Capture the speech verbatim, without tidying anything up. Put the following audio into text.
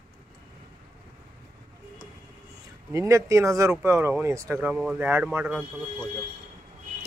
ನಿನ್ನೆ ತೀನ್ ಹಜಾರ್ ರೂಪಾಯಿ ಅವ್ರು ಅವನು ಇನ್ಸ್ಟಾಗ್ರಾಮ್ ಒಂದು ಆ್ಯಡ್ ಮಾಡ್ರ ಅಂತಂದ್ರೆ ಹೋಗ್ಯಾವ.